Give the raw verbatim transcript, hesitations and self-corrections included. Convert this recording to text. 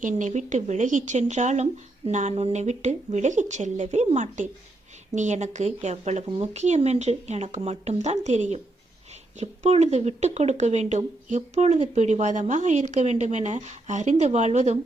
என்னை விட்டு விலகிச் சென்றாலும் நான் உன்னை விட்டு விலகிச் செல்லவே மாட்டேன். நீ எனக்கு எவ்வளவு முக்கியம் என்று எனக்கு மட்டும்தான் தெரியும். எப்பொழுது விட்டு கொடுக்க வேண்டும், எப்பொழுது பிடிவாதமாக இருக்க வேண்டும் என அறிந்து வாழ்வதும்.